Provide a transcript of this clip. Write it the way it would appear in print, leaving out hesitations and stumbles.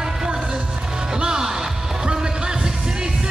Forces live from the Classic City.